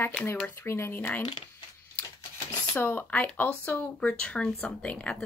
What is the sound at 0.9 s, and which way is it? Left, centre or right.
Speech, left.